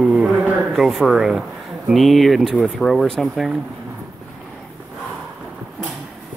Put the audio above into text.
Go for a knee into a throw or something.